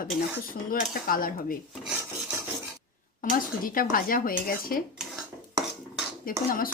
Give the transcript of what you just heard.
হবে না, খুব সুন্দর একটা কালার হবে। আমার সুজিটা ভাজা হয়ে গেছে। দেখুন আমার।